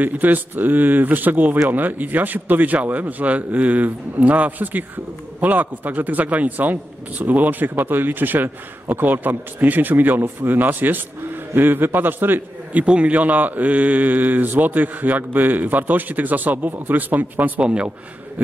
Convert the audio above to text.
I to jest wyszczegółowione. I ja się dowiedziałem, że na wszystkich Polaków, także tych za granicą, łącznie chyba to liczy się około tam 50 milionów nas jest, wypada 4,5 miliona złotych jakby wartości tych zasobów, o których pan wspomniał.